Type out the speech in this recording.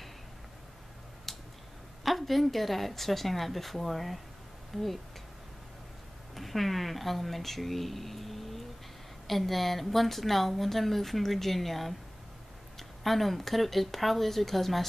I've been good at expressing that before. Like, elementary. And then once I moved from Virginia, I don't know, it probably is because my